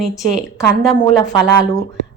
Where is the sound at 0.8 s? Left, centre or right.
Centre.